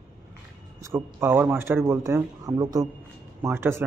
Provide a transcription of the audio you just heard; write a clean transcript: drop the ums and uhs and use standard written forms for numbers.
इसको power master भी बोलते हैं हम लोग, तो मास्टर।